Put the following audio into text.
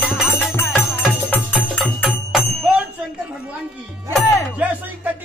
बोल शंकर भगवान की जय। जय।